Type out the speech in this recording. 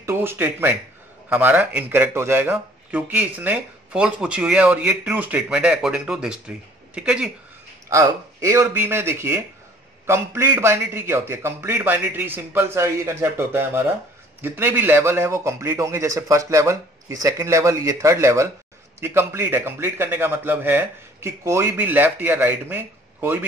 Two statement हमारा incorrect हो जाएगा क्योंकि इसने फॉल्स पूछी हुई है और ये ट्रू स्टेटमेंट है according to this tree. ठीक है जी। अब ए और बी में देखिए complete binary tree क्या होती है। Complete binary tree simple सा ये कंसेप्ट होता है हमारा, जितने भी लेवल है वो कंप्लीट होंगे। जैसे फर्स्ट लेवल, ये सेकंड लेवल, ये थर्ड लेवल, ये कंप्लीट है। कंप्लीट करने का मतलब है कि कोई भी लेफ्ट या राइट में कोई भी